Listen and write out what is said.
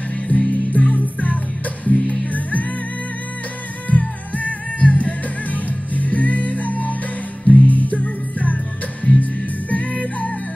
Don't stop. Baby, don't stop. Baby.